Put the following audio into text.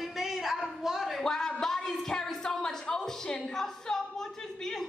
Made out of water. Why our bodies carry so much ocean. Our salt waters be.